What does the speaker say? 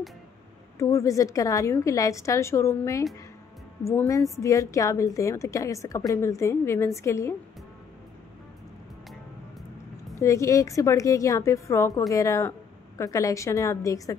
Tour visit करा रही हूँ कि लाइफस्टाइल शोरूम में वुमेंस वियर क्या मिलते हैं, मतलब क्या कैसे कपड़े मिलते हैं वीमेंस के लिए। तो देखिए एक से बढ़ के एक यहाँ पे फ्रॉक वगैरह का कलेक्शन है, आप देख सकते।